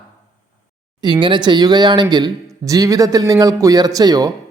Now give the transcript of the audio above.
ഇങ്ങനെ ചെയ്യുകയാണെങ്കിൽ ജീവിതത്തിൽ നിങ്ങൾക്കുയർച്ചയോ